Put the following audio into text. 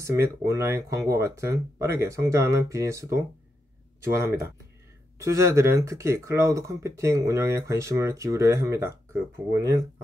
및 온라인 광고와 같은 빠르게 성장하는 비즈니스도 지원합니다. 투자자들은 특히 클라우드 컴퓨팅 운영에 관심을 기울여야 합니다. 그 부분인.